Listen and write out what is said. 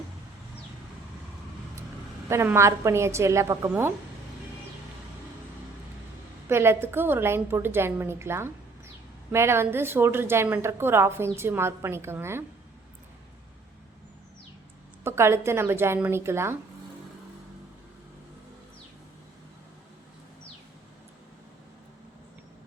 இப்போ நம்ம மார்க் பண்ணியாச்சு எல்லா பக்கமும். இப்போ எல்லாத்துக்கும் ஒரு லைன் போட்டு ஜாயின் பண்ணிக்கலாம். மேலே வந்து ஷோல்டர் ஜாயின் பண்ணுறதுக்கு ஒரு 1/2 இன்ச்சு மார்க் பண்ணிக்கோங்க. இப்போ கழுத்தை நம்ம ஜாயின் பண்ணிக்கலாம்.